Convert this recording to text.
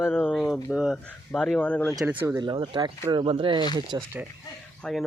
ಭಾರಿ ವಾಹನಗಳನ್ನು ಚಲಿಸುವುದಿಲ್ಲ. ಒಂದು ಟ್ರ್ಯಾಕ್ಟರ್ ಬಂದರೆ ಹೆಚ್ಚಷ್ಟೇ. ಹಾಗೆ.